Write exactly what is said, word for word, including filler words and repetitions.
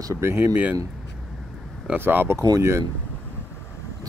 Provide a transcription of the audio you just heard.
That's a Bahamian, that's an Abaconian.